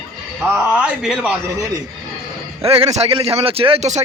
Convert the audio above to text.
High bell বাজে রে। এই, এখানে সাইকেলে ঝামেলা হচ্ছে। এই তোর।